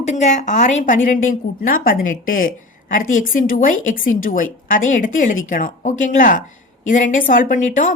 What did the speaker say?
கூட்டுங்க. 6ஐயும் 12ஐயும் கூட்டினா 18. அடுத்து x into y, x into y, அதையும் எடுத்து எழுதிக்கணும். ஓகேங்களா? இது ரெண்டையும் சால்வ் பண்ணிட்டோம்.